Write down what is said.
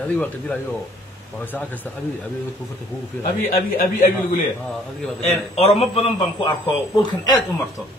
Adiga baa qadilayo oo waxay saaca kasta Abi Abi dadku farta kugu fiiqaya. Abi, Abi, Abi, Abi lagu leeyahay. Adiga baa qadilaya. Oromo badan baan ku arko dhulkan aad u marto.